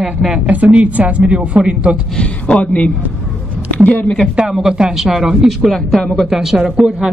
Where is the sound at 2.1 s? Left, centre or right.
Left.